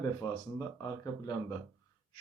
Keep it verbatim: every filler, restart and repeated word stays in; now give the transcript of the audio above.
Defasında arka planda.